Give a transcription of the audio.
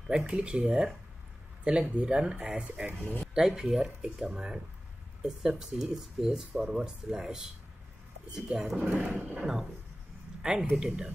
Right click here, select the run as admin, type here a command sfc space forward slash scan now and hit enter.